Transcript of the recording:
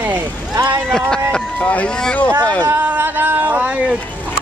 Hi, Lauren. How you doing? Hello, hello.